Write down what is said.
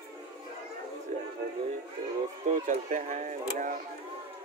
हो गई। तो दोस्तों चलते हैं बिना।